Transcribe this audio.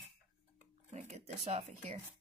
I'm gonna get this off of here.